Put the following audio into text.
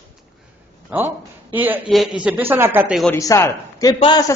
¿No? Y se empiezan a categorizar. ¿Qué pasa?